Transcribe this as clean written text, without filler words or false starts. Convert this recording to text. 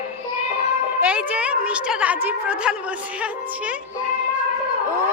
এই যে মিস্টার রাজীব প্রধান বসে আছে। ও।